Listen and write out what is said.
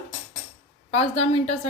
5-10 मिनिटासाठी.